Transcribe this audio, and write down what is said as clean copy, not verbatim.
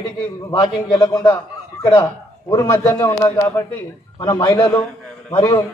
బయటికి వాకింగ్కి వెళ్లకుండా ఇక్కడ ఊరి మధ్యనే ఉన్నది కాబట్టి మన మహిళలు మరియు.